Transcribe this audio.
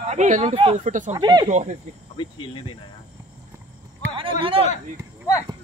Tell him to forfeit or something, honestly. अभी खेलने देना यार।